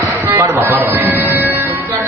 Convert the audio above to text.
பாடுவா பாடுவா.